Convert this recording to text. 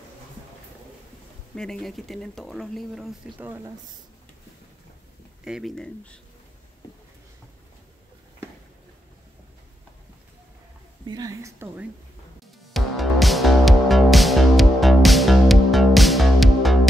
Miren, aquí tienen todos los libros y todas las evidence. Mira esto, ven.